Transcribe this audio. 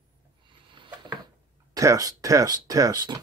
Test, test, test.